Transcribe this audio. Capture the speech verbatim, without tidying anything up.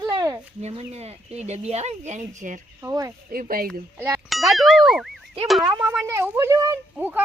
એટલે મહેમાનને પેલી ડબ્બી આવે ને જેની ઝેર હવે એ પાઈ દઉં. એટલે ગાટુ, તે મારા મામાને એવું બોલ્યું હોય ને હું.